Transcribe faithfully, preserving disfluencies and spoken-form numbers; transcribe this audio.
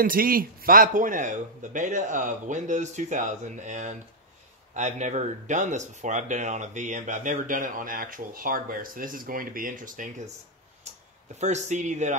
N T five point oh, the beta of Windows two thousand, and I've never done this before. I've done it on a V M, but I've never done it on actual hardware, so this is going to be interesting because the first C D that